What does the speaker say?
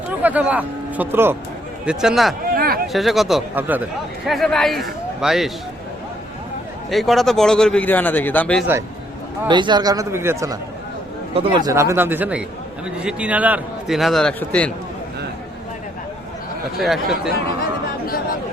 কত বা? 17 দিচ্ছেন না? না। শেষে কত আপনাদের? শেষে 22। 22। এই কটা তো বড় করে বিক্রি হয় না দেখি, দাম বেশি চাই। বেশি চাওয়ার কারণে তো বিক্রি হচ্ছে না। কত বলছেন আপনি? দাম দিচ্ছেন নাকি? আমি দিছি 3000। 3103। আচ্ছা, 103।